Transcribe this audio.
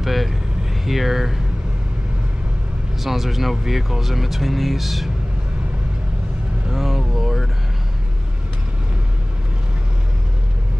It here, as long as there's no vehicles in between these. Oh Lord.